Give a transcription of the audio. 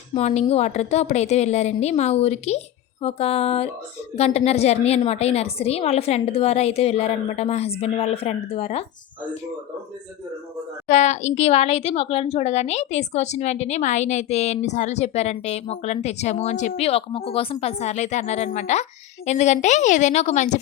Morning వాటర్తో అప్పుడైతే వెళ్ళారండి. మా ఊరికి ఒక గంటన్నర జర్నీ అనమాట ఈ నర్సరీ. వాళ్ళ ఫ్రెండ్ ద్వారా అయితే వెళ్ళారనమాట, మా హస్బెండ్ వాళ్ళ ఫ్రెండ్ ద్వారా. ఇంక ఇవాళ అయితే మొక్కలను చూడగానే తీసుకువచ్చిన వెంటనే మా ఆయన అయితే ఎన్నిసార్లు చెప్పారంటే మొక్కలను తెచ్చాము అని చెప్పి ఒక మొక్క కోసం 10 సార్లు అయితే అన్నారనమాట. ఎందుకంటే ఏదైనా ఒక మంచి.